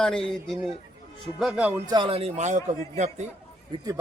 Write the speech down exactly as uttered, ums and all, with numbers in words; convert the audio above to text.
కానీ దీన్ని శుభ్రంగా ఉంచాలని మా యొక్క విజ్ఞప్తి. ఇట్టి.